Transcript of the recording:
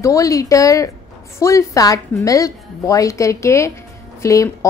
2 litre full fat milk boil करके flame.